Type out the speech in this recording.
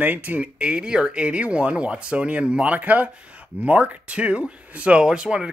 1980 or 81 Watsonian Monica Mark II. So I just wanted to